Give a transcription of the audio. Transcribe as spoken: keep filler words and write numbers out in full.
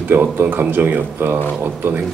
때 어떤 감정이었다, 어떤 행.